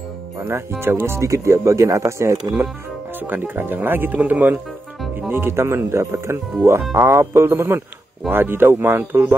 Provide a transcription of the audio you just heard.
Warna hijaunya sedikit ya bagian atasnya ya teman-teman. Masukkan di keranjang lagi teman-teman. Ini kita mendapatkan buah apel teman-teman. Wadidaw, mantul.